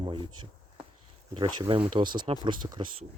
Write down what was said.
До речі, веймутова сосна просто красуня.